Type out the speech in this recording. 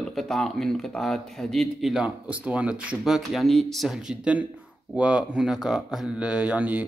القطعة من قطعة حديد إلى أسطوانة الشباك، يعني سهل جدا. وهناك أهل يعني.